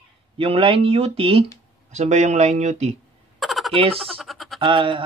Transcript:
Yung line UT, asan ba yung line UT? Is